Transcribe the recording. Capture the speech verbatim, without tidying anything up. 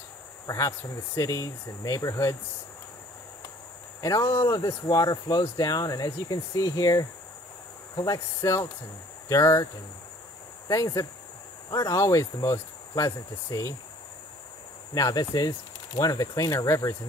perhaps from the cities and neighborhoods. And all of this water flows down, and as you can see here, collects silt and dirt and things that aren't always the most pleasant to see. Now, this is one of the cleaner rivers in